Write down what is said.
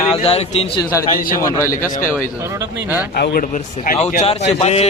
आज डायरेक्ट 300 350 म्हणून राहिले, कसं काय व्हायचं? हा? अवघड परिस्थिती. अहो, 400 500.